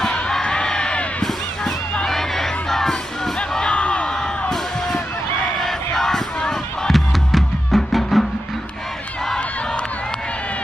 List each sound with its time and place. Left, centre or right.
0.1 s crowd: centre
2.0 s music: centre
3.7 s crowd: left
4.5 s crowd: centre
6.9 s music: centre